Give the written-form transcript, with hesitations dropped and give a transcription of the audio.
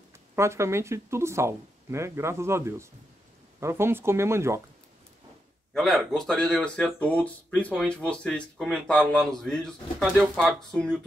Praticamente tudo salvo, né? Graças a Deus. Agora vamos comer mandioca. Galera, gostaria de agradecer a todos, principalmente vocês que comentaram lá nos vídeos. Cadê o Fábio que sumiu?